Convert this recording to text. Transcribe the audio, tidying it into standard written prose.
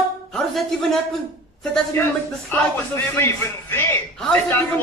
How does that even happen? That doesn't even make the slightest of sense. Even there. How is that even